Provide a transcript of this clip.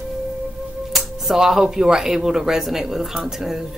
So I hope you are able to resonate with the content of this